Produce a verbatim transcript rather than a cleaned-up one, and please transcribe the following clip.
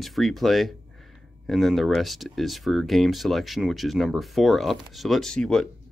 Free play, and then the rest is for game selection, which is number four up. So let's see what